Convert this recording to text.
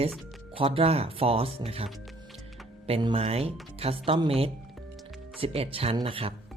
S Quadra Force นะครับ เป็นไม้ Custom Made 11 ชั้นนะครับ